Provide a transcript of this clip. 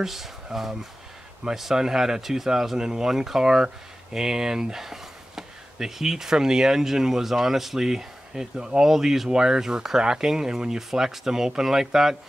My son had a 2001 car, and the heat from the engine was honestly, all these wires were cracking, and when you flexed them open like that,